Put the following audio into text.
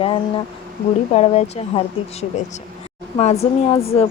सगळ्यांना गुढीपाडव्याच्या हार्दिक शुभेच्छा. माझं मी आज.